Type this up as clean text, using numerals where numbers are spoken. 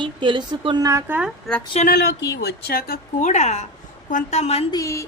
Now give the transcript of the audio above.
తెలుసుకున్నాక, రక్షణలోకి వచ్చాక కూడా కొంతమంది.